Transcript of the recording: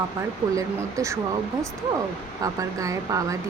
পাপার কোলের মধ্যে শোয়া অভ্যাস তো, পাপার গায়ে পা।